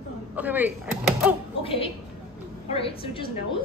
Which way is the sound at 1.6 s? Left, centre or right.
Centre.